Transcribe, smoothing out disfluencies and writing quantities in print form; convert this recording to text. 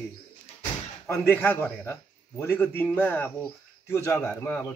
अनदेखा गरेर भोलिको दिनमा अब त्यो जग्गाहरूमा अब।